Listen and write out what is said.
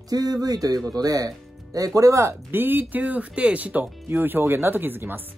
To V ということで、これは be to 不定詞という表現だと気づきます。